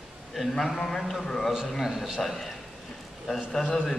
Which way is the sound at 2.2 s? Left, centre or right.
Centre.